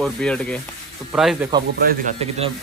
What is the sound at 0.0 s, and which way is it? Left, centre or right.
Speech, centre.